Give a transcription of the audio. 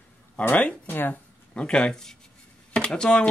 All right? Yeah. Okay. That's all I want.